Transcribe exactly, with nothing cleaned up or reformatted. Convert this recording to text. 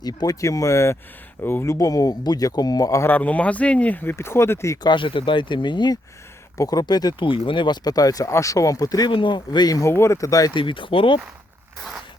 І потім е, в будь-якому будь-якому аграрному магазині ви підходите і кажете: "Дайте мені покропити туї". Вони вас питаються, а що вам потрібно? Ви їм говорите: "Дайте від хвороб".